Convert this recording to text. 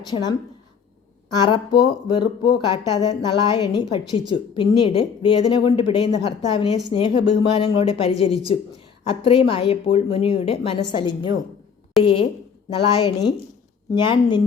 ഭക്ഷണം അറപ്പോ വെറുപ്പോ കാട്ടാതെ നളായണി ഭക്ഷിച്ചു. പിന്നീട് വേദന കൊണ്ട് പിടയുന്ന ഭർത്താവിനെ സ്നേഹബഹുമാനങ്ങളോടെ പരിചരിച്ചു. അത്രയുമായപ്പോൾ മുനിയുടെ മനസ്സലിഞ്ഞു. പ്രിയേ നളായണി, ഞാൻ നിന്നെ